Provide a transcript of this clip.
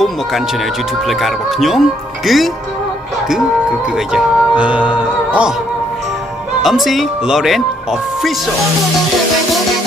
មកកាន់ Channel YouTube ផ្លូវការរបស់ខ្ញុំគឺអីចេះអឺអូ MC Lauren Official។